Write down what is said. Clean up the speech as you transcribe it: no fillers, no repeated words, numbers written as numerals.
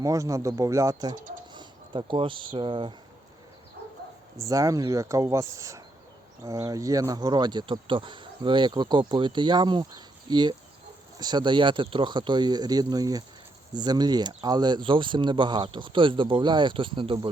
Можна додати також землю, яка у вас є на городі. Тобто ви як викопуєте яму і ще даєте трохи тої рідної землі, але зовсім небагато. Хтось додає, хтось не додає.